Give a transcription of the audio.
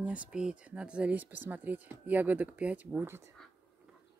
Не спеет. Надо залезть посмотреть. Ягодок 5 будет.